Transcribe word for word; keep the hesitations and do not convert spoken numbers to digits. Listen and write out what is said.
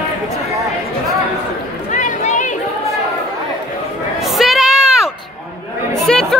Sit out! Sit through.